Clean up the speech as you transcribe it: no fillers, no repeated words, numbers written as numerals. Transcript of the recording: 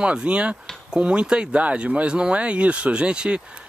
Uma vinha com muita idade, mas não é isso. A gente